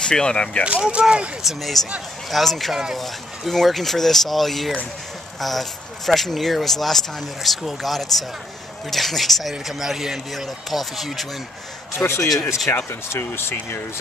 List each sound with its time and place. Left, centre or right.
0.0 s speech: centre
0.8 s speech: centre
1.4 s speech: centre
12.0 s speech: left
12.7 s speech: left